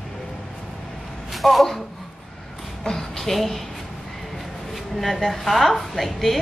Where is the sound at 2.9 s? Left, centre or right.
Centre.